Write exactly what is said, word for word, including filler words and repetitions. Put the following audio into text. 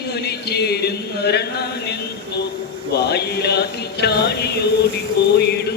മുനിച്ചിരുന്നൊരെണ്ണമെന്തോ വായിലാക്കി ചാടിയോടി പോയിടും.